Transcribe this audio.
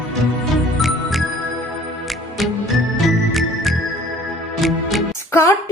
Scott.